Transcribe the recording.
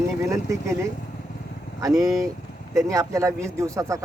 त्यांनी विनंती केली आणि त्यांनी आपल्याला 20 दिवसाचा.